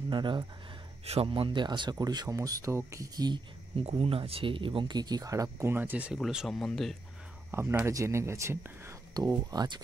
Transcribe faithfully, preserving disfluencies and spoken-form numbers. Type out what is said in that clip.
আপনারা সম্বন্ধে আশা করি সমস্ত কী কী গুণ আছে এবং কী কী খারাপ গুণ আছে সেগুলো সম্বন্ধে আপনারা জেনে গেছেন। তো আজকে।